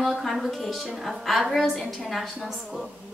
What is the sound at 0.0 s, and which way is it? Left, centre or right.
A woman's voice, centre.